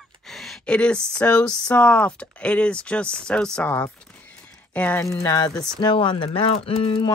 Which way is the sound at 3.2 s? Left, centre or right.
Centre.